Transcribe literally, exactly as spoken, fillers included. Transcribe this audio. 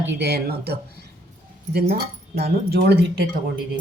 ಆಗಿದೆ ಅನ್ನೋದು. ಇದನ್ನು ನಾನು ಜೋಳದ ಹಿಟ್ಟೆ ತೊಗೊಂಡಿದ್ದೀನಿ.